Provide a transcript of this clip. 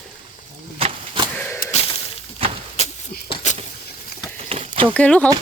Tso kiag lub hauv.